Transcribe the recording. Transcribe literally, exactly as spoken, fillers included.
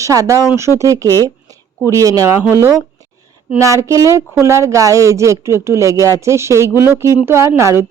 সাদা অংশ থেকে কুড়িয়ে নেওয়া হলো। নারকেলের খোলার গায়ে যে একটু একটু লেগে আছে সেইগুলো কিন্তু আর নাড়ু।